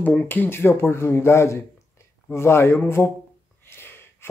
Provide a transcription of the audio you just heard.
Bom, quem tiver oportunidade, vai. Eu não vou.